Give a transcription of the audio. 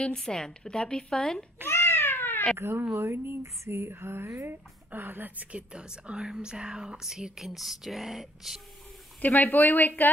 Dune sand. Would that be fun? Yeah! Good morning, sweetheart. Oh, let's get those arms out so you can stretch. Did my boy wake up?